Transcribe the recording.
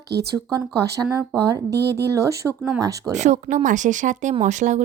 কিছুক্ষণ কষানোর পর দিয়ে দিল শুকনো মাছগুলো। শুকনো মাছের সাথে মশলাগুলো।